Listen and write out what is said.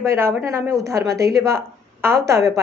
રાવળના નામે ઉધારમાં દહીં લેવા આવતા વેપારી.